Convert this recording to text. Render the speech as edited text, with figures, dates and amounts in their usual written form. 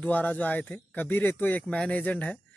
द्वारा जो आए थे। कबीर एक तो एक मैन एजेंट है।